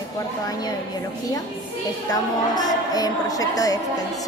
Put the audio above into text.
Cuarto año de biología. Estamos en proyecto de extensión.